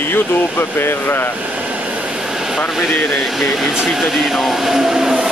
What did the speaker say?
YouTube per far vedere che il cittadino.